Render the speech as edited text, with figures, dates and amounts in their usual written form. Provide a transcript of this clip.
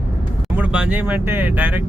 తమ్ముడు బంద్ చేయమంటే డైరెక్ట్.